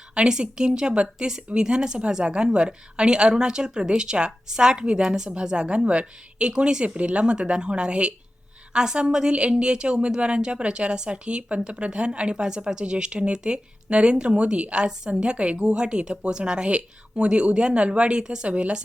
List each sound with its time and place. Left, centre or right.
0.1 s a woman's voice: centre